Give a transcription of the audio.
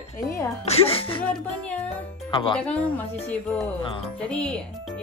Iya, harus keluar banyak. Apa? Kita kan masih sibuk. Jadi.